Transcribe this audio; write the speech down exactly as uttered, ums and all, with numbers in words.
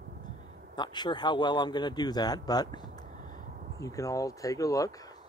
Not sure how well I'm gonna do that, but you can all take a look.